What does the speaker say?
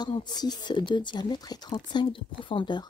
46 de diamètre et 35 de profondeur.